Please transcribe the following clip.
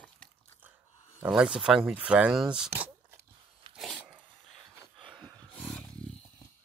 I'd like to thank my friends.